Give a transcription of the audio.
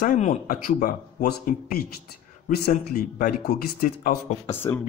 Simon Achuba was impeached recently by the Kogi State House of Assembly.